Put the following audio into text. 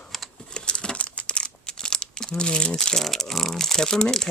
And then it's got peppermint.